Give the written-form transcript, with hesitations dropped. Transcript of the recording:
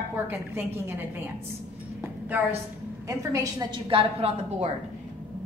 Work and thinking in advance. There's information that you've got to put on the board.